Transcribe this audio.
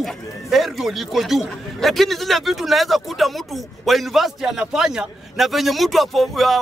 Aerial iko juu, lakini zile vitu naweza kuta mtu wa university anafanya na venye mtu wa